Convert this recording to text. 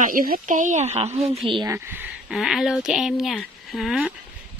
Yêu thích cái thọ hương thì alo cho em nha. Đó.